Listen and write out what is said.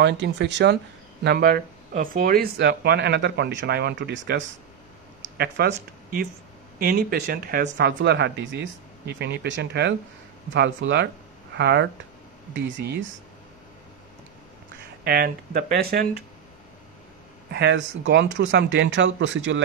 Joint infection. Number 4 is one another condition I want to discuss. At first, if any patient has valvular heart disease, if any patient has valvular heart disease and the patient has gone through some dental procedure.